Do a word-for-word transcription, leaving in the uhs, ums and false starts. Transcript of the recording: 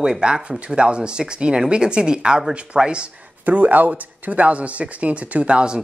Way back from two thousand sixteen, and we can see the average price throughout two thousand sixteen to two thousand.